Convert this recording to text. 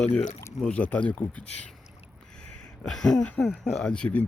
Można tanio kupić. Ani się w